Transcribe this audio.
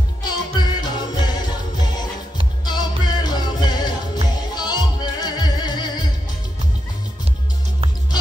Amen, amen. Amen, amen. Amen.